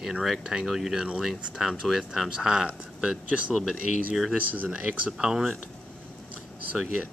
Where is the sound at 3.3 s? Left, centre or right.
Right.